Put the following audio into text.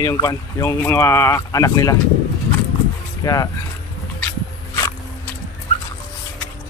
Yung mga anak nila. Kaya.